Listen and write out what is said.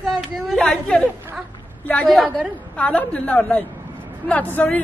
Ya ke ne? Ya gida? Garin? Alhamdulillah wallahi. Ina ta sauri.